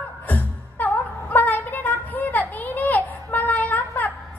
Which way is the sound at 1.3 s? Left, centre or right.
Left.